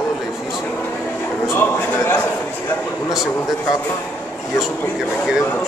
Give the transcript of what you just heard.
El edificio, pero es una primera etapa. Una segunda etapa, y eso porque requiere mucho.